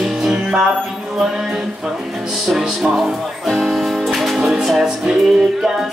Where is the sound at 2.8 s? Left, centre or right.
Centre.